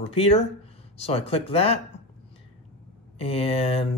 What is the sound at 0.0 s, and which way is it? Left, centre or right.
Speech, centre.